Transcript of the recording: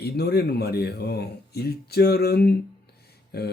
이 노래는 말이에요. 1절은